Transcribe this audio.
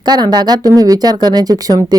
कारण रागात तुम्ही विचार करण्याची क्षमते.